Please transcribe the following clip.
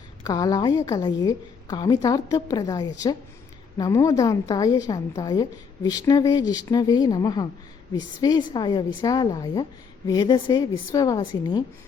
కాలాయ కలయే కామితార్థప్రదాయ చ నమో దాంతాయ శాంతాయ విష్ణవే జిష్ణవే నమః. విశ్వేశాయ విశాలాయ వేదసే విశ్వవాసినే.